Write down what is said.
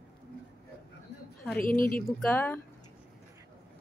Hari ini dibuka.